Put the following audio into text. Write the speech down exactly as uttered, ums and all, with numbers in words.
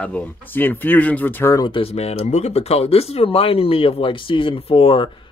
Boom. Seeing Fusions return with this, man. And look at the color. This is reminding me of like season four.